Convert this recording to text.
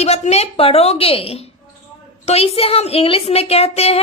मुसीबत में पड़ोगे। तो इसे हम इंग्लिश में कहते हैं।